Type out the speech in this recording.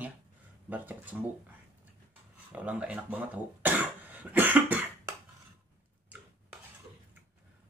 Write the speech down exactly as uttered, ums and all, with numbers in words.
Ya, biar cepet sembuh. Ya Allah, nggak enak banget tau.